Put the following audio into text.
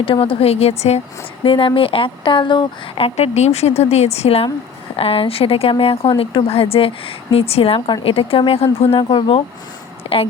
মিনিটের মতো হয়ে গিয়েছে। দেন আমি একটা আলু একটা ডিম সিদ্ধ দিয়েছিলাম, সেটাকে আমি এখন একটু ভেজে নিচ্ছিলাম, কারণ এটাকে আমি এখন ভুনা করব। এক।